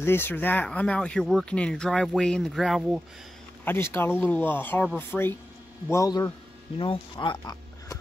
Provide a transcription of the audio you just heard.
This or that. I'm out here working in a driveway in the gravel. I just got a little Harbor Freight welder, you know.